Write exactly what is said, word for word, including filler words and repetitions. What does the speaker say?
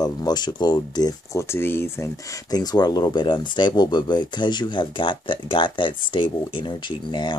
Emotional difficulties and things were a little bit unstable, but because you have got that got that stable energy now.